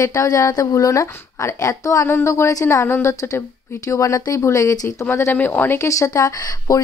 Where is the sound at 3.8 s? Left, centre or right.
Left.